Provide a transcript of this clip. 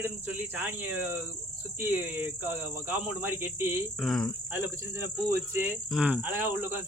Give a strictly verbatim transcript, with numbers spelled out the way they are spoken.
சொல்லி சாணியை சுத்தி காம்பவுண்ட் மாதிரி கட்டி ம் அதுல சின்ன சின்ன பூ வச்சு ம் அழகா உள்ள உட்காந்து.